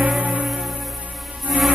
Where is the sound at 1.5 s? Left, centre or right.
Centre.